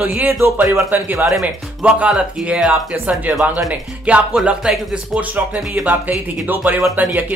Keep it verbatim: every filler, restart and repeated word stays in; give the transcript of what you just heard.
तो ये दो परिवर्तन के बारे में वकालत की है आपके संजय बांगर ने। क्या आपको लगता है, क्योंकि स्पोर्ट्स टॉक ने भी ये बात कही थी कि दो परिवर्तन यकीन।